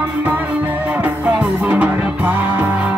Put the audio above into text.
Maleo, kau bumarapa.